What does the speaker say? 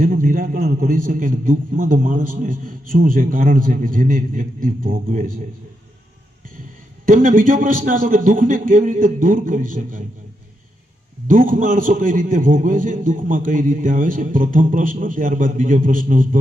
જેનું નિરાકરણ કરી શકે. અને દુઃખમાં તો માણસને શું છે, કારણ છે કે જેને એક વ્યક્તિ ભોગવે છે. તેમને બીજો પ્રશ્ન હતો કે દુઃખને કેવી રીતે દૂર કરી શકાય, દુઃખ માણસો કઈ રીતે ભોગવે છે, દુઃખમાં કઈ રીતે આવે છે, પ્રથમ પ્રશ્ન. ત્યારબાદ બીજો પ્રશ્ન ઉદ્ભવ.